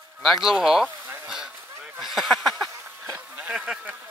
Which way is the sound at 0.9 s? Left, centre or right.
Right.